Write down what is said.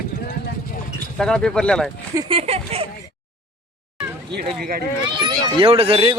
सगळा पेपर लिहिलाय. एवढं जर.